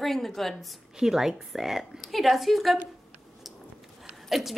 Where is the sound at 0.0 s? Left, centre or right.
Centre.